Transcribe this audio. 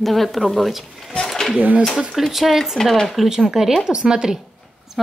Давай пробовать. Где у нас тут включается? Давай включим карету. Смотри.